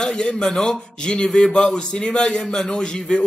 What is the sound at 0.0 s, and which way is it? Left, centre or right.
Speech, centre.